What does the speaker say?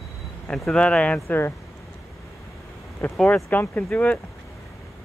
And to that I answer, if Forrest Gump can do it,